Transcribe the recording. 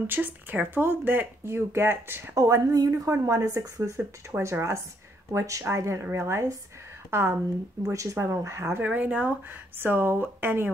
Just be careful that you get, oh, and the unicorn one is exclusive to Toys R Us, which I didn't realize, which is why I don't have it right now. So anyway.